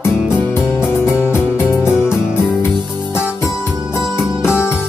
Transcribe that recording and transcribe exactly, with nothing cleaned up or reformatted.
(no speech)